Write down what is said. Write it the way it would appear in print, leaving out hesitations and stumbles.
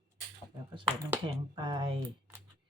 แล้วก็ใส่น้ำแข็งไป